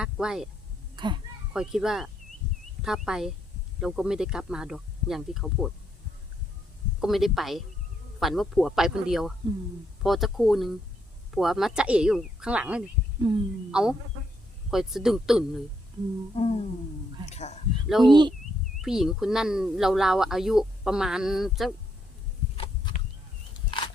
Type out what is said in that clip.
กไว้ ค่ะ คอยคิดว่าถ้าไปเราก็ไม่ได้กลับมาดอกอย่างที่เขาพูด ก็ไม่ได้ไป ฝันว่าผัวไปคนเดียว อืม พอจะคู่หนึ่งผัวมาจะเอ๋อยู่ข้างหลังเลย อืม เอาคอยสะดุ้งตื่นเลย อืม อืม ค่ะ แล้ว อุ๊ย ผู้หญิงคนนั้นเราๆอายุประมาณจะ